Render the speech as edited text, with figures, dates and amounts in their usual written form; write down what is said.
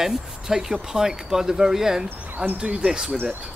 Take your pike by the very end and do this with it.